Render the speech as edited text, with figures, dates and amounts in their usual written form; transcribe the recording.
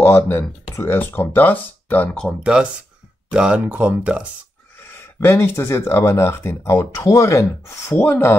Ordnen. Zuerst kommt das, dann kommt das, dann kommt das. Wenn ich das jetzt aber nach den Autoren Vornamen